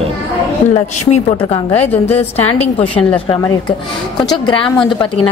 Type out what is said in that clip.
லக்ஷ்மி போட்டிருக்காங்க. இது வந்து ஸ்டாண்டிங் பொசிஷனில் இருக்கிற மாதிரி இருக்குது. கொஞ்சம் கிராம் வந்து பார்த்தீங்கன்னா.